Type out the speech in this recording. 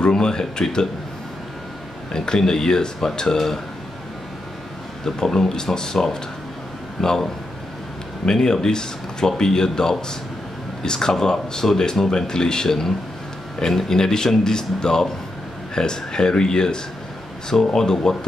Groomer had treated and cleaned the ears, but the problem is not solved. Now, many of these floppy ear dogs is covered up, so there's no ventilation, and in addition, this dog has hairy ears, so all the water